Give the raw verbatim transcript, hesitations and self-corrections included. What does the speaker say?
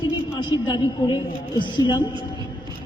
থেকে ফাঁসির দাবি করে এসেছিলাম।